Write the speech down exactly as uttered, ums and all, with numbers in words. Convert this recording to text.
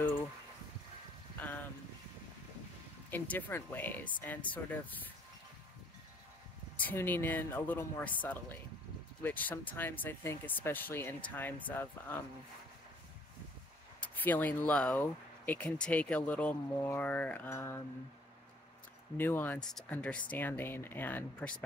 Um, in different ways and sort of tuning in a little more subtly, which sometimes I think, especially in times of, um, feeling low, it can take a little more, um, nuanced understanding and perspective.